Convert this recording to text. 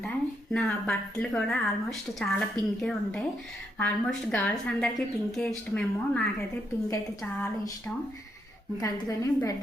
నా బట్టలు కూడా ఆల్మోస్ట్ చాలా పింకే ఉంటాయి. ఆల్మోస్ట్ గర్ల్స్ అందరికీ పింకే ఇష్టమేమో, నాకైతే పింక్ అయితే చాలా ఇష్టం. ఇంకా అందుకని బెడ్.